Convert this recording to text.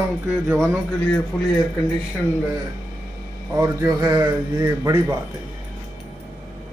के जवानों के लिए fully air condition और जो है ये बड़ी बात है।